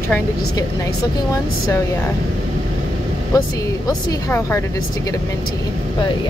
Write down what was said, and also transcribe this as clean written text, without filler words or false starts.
Trying to just get nice looking ones, so yeah. We'll see. We'll see how hard it is to get a Mintie, but yeah.